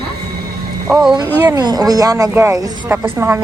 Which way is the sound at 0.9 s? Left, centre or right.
Centre.